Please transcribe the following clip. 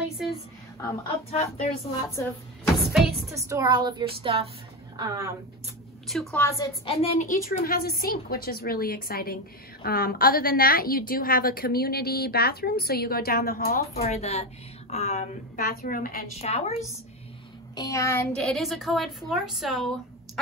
Places. Up top, there's lots of space to store all of your stuff. Two closets, and then each room has a sink, which is really exciting. Other than that, you do have a community bathroom, so you go down the hall for the bathroom and showers. And it is a co-ed floor, so.